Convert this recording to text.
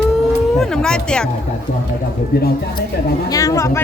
น้ำลายแตก ย่างเลาะไป